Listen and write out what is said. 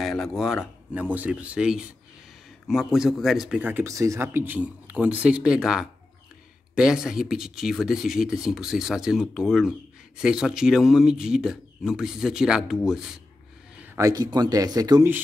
Ela agora, né? Mostrei pra vocês. Uma coisa que eu quero explicar aqui pra vocês rapidinho. Quando vocês pegar peça repetitiva desse jeito assim pra vocês fazerem no torno, vocês só tiram uma medida, não precisa tirar duas. Aí o que acontece? É que eu mexi.